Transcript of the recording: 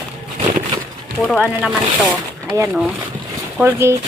Puro ano naman to. Ayan oh. Colgate.